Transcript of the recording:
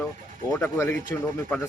ఓటకు కలిగించిండు. మీ.